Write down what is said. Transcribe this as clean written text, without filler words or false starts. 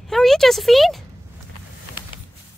How are you, Josephine?